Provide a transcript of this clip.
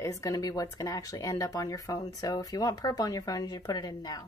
is going to be what's going to actually end up on your phone. So if you want purple on your phone, you should put it in now.